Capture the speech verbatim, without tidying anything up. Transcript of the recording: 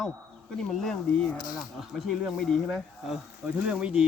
ก็นี่มันเรื่องดีใช่ไหมล่ะไม่ใช่เรื่องไม่ดีใช่ไหม เออ เออถ้าเรื่องไม่ดี